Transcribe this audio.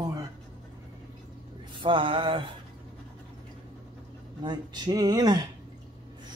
4, 35, 19.